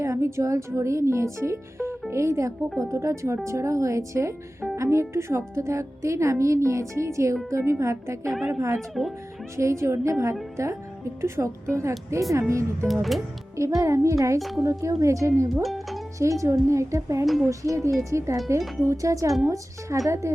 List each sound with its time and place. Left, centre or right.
0.0 s speech: right
9.0 s speech: centre
9.6 s speech: right
12.9 s speech: centre
13.6 s speech: right
14.3 s speech: centre
14.6 s speech: right
15.6 s speech: centre
16.1 s speech: right